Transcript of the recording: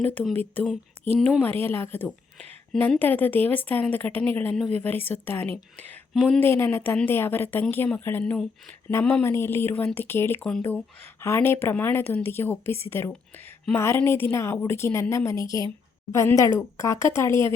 ತುಂಬಿದ್ದು ಇನ್ನೂ ಮರೆಯಲಾಗದು. ನಂತರದ ದೇವಸ್ಥಾನದ ಘಟನೆಗಳನ್ನು ವಿವರಿಸುತ್ತಾನೆ. ಮುಂದೆ ನನ್ನ ತಂದೆ ಅವರ ತಂಗಿಯ ಮಗಳನ್ನು ನಮ್ಮ ಮನೆಯಲ್ಲಿ ಇರುವಂತೆ ಕೇಳಿಕೊಂಡು ಆಣೆ ಪ್ರಮಾಣದೊಂದಿಗೆ ಒಪ್ಪಿಸಿದರು. ಮಾರನೇ ದಿನ ಆ ಹುಡುಗಿ ನನ್ನ ಮನೆಗೆ ಬಂದಳು. ಕಾಕತಾಳೀಯವೇ.